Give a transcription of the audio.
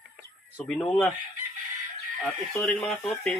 So binunga. At ito rin mga kaote,